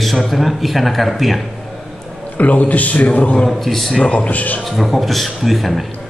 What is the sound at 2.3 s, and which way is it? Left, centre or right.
A man's voice, left.